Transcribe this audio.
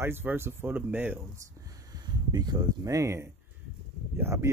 Vice versa for the males. Because, man, y'all be